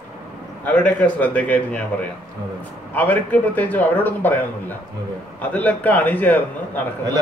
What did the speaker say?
അവരുടെയൊക്കെ ശ്രദ്ധയ്ക്കായിട്ട് ഞാൻ പറയാം. അവർക്ക് പ്രത്യേകിച്ച് അവരോടൊന്നും പറയാനൊന്നുമില്ല. അതിലൊക്കെ അണിചേർന്ന് നടക്കുന്ന.